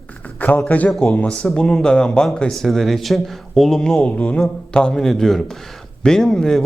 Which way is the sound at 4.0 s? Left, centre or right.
Left.